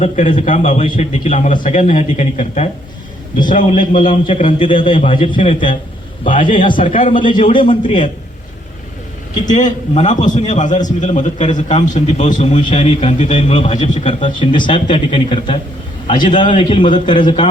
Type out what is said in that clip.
मदत करायचं काम बाबाई शेठ देखील आम्हाला सगळ्यांना ह्या ठिकाणी करतायत. दुसरा उल्लेख मला आमच्या क्रांतीदादा हे भाजपचे नेते आहेत. भाजप ह्या सरकारमधले जेवढे मंत्री आहेत की ते मनापासून या बाजार समितीला मदत करायचं काम संदीप भाऊ सोमवंशी आणि क्रांतिताईंमुळे भाजपचे करतात. शिंदे साहेब त्या ठिकाणी करतात. अजितदादा देखील मदत करायचं काम.